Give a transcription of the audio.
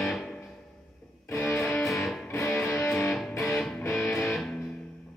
(no speech)